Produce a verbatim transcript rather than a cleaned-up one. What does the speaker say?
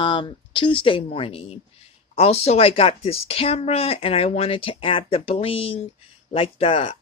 Um, Tuesday morning. Also, I got this camera and I wanted to add the bling, like the